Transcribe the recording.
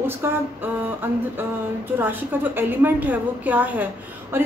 उसका जो राशि का जो एलिमेंट है वो क्या है और।